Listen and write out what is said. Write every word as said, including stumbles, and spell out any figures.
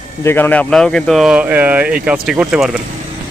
যে কারণে আপনারাও কিন্তু এই কাজটি করতে পারবেন।